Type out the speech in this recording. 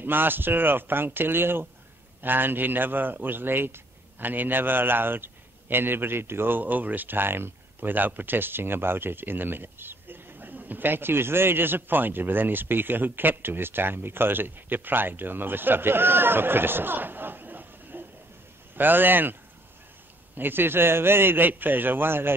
Master of punctilio, and he never was late, and he never allowed anybody to go over his time without protesting about it in the minutes. In fact, he was very disappointed with any speaker who kept to his time because it deprived him of a subject for criticism. Well then, it is a very great pleasure, one that I